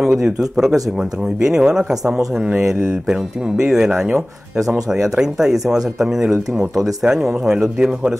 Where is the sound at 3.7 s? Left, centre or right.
Centre.